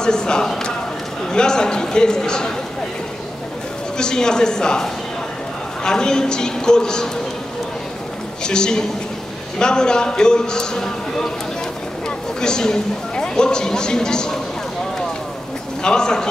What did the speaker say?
セッサー岩崎圭介氏、副審アセッサー谷内浩二氏、主審今村良一氏、副審越智真二氏、川崎。